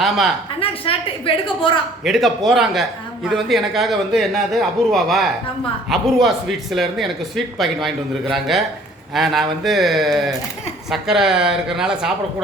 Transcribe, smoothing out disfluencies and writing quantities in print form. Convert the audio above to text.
ஆமாம். அண்ணா ஷர்ட் இப்போ எடுக்க போறோம். எடுக்க போகிறாங்க. இது வந்து எனக்காக வந்து என்னது, அபூர்வாவா? ஆமா. அபூர்வா ஸ்வீட்ஸ்ல இருந்து எனக்கு ஸ்வீட் பாக்கெட் வாங்கிட்டு வந்திருக்கிறாங்க. நான் வந்து சர்க்கரை இருக்கிறனால சாப்பிடக்கூடாது.